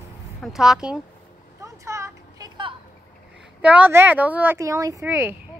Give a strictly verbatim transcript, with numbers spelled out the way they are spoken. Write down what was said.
I'm talking. Don't talk. Pick up. They're all there. Those are like the only three.